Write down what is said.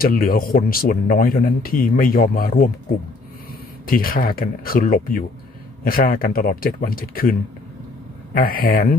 จะเหลือคนส่วนน้อยเท่านั้นที่ไม่ยอมมาร่วมกลุ่ม ที่ฆ่ากันคือหลบอยู่ ฆ่ากันตลอด7 วัน 7 คืน อาหาร